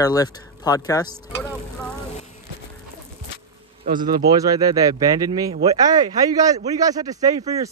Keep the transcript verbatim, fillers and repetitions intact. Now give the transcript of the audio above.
Airlift podcast. Those are the boys right there. They abandoned me. What? Hey, how you guys? What do you guys have to say for yourself?